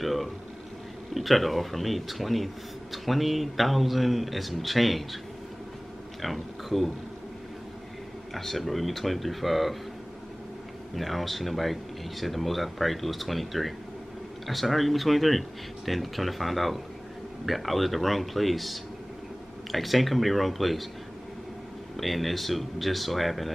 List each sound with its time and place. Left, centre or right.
0.0 s a sound: centre
1.1 s speech: centre
6.2 s speech: centre
8.4 s speech: centre
11.0 s speech: centre
21.9 s speech: centre